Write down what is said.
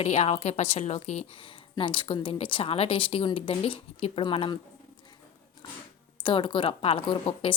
ఆవకాయ పచ్చడిలోకి నంచుకుని తింటే చాలా టేస్టీగా ఉండిద్దండి. ఇప్పుడు మనం తోటకూర పాలకూర పప్పు.